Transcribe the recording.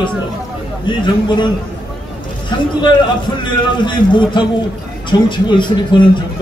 이 정부는 한두 달 앞을 내다보지 못하고 정책을 수립하는 정부.